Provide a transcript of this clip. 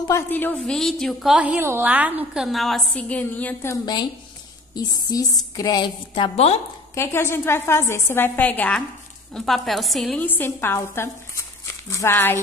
Compartilha o vídeo, corre lá no canal A Ciganinha também e se inscreve, tá bom? O que é que a gente vai fazer? Você vai pegar um papel sem linha e sem pauta, vai